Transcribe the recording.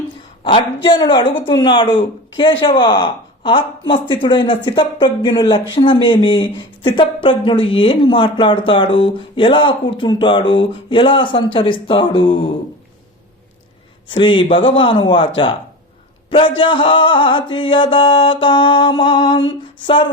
అర్జునుడు అడుగుతున్నాడు, కేశవ, ఆత్మస్థితుడైన స్థితప్రజ్ఞుని లక్షణమేమి? స్థితప్రజ్ఞుడు ఏమి మాట్లాడుతాడు? ఎలా కూర్చుంటాడు? ఎలా సంచరిస్తాడు? శ్రీ భగవానువాచ. ప్రజహాతి యదా కామాన్.